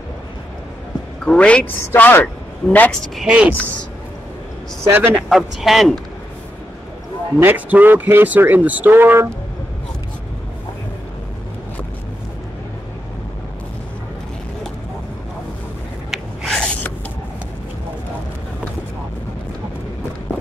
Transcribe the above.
Great start. Next case, 7 of 10. Next dual caser in the store.